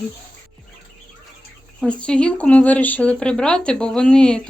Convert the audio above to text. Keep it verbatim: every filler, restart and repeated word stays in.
Ось цю гілку ми вирішили прибрати, бо вони